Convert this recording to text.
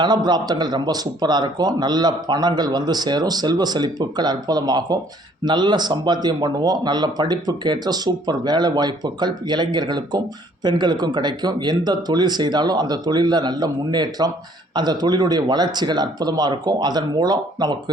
தனப்பிராப்தங்கள் ரொம்ப சூப்பராக இருக்கும். நல்ல பணங்கள் வந்து சேரும். செல்வ செழிப்புகள் அற்புதமாகும். நல்ல சம்பாத்தியம் பண்ணுவோம். நல்ல படிப்புக்கேற்ற சூப்பர் வேலை வாய்ப்புகள் இளைஞர்களுக்கும் பெண்களுக்கும் கிடைக்கும். எந்த தொழில் செய்தாலும் அந்த தொழிலில் நல்ல முன்னேற்றம், அந்த தொழிலுடைய வளர்ச்சிகள் அற்புதமாக இருக்கும். அதன் மூலம் நமக்கு.